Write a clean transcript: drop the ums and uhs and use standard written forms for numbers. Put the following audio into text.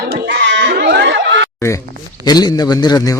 ಎಲ್ಲಿಂದ ಬಂದಿರೋದು ನೀವು?